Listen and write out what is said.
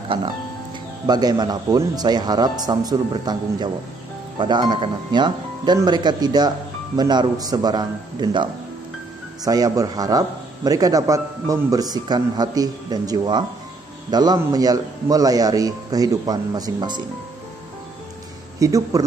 Anak. Bagaimanapun, saya harap Syamsul bertanggungjawab pada anak-anaknya dan mereka tidak menaruh sebarang dendam. Saya berharap mereka dapat membersihkan hati dan jiwa dalam melayari kehidupan masing-masing. Hidup perlu.